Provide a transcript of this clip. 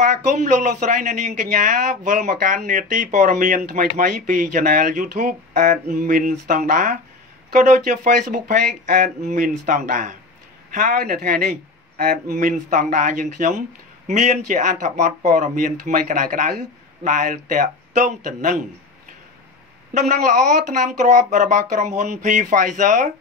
វាគមន៍លោកលោកស្រីអ្នកនាងកញ្ញាវិលមកកាន់នាទីព័ត៌មានថ្មីថ្មីពី Channel YouTube Admin Standard ក៏ដូចជា Facebook Page Admin Standard។ ហើយនៅថ្ងៃនេះ Admin Standard យើងខ្ញុំមានជាអត្ថបទព័ត៌មានថ្មីក្តៅក្តៅដែលតាក់ទងទៅនឹងដំណឹងល្អថ្នាំគ្រាប់របស់ក្រុមហ៊ុន Pfizer។